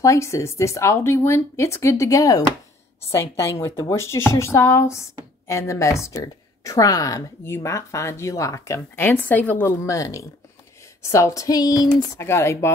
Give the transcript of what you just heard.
Places. This Aldi one, it's good to go. Same thing with the Worcestershire sauce and the mustard. Try them. You might find you like them and save a little money. Saltines. I got a bottle.